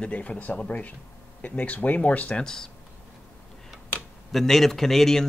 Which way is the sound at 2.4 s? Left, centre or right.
Centre.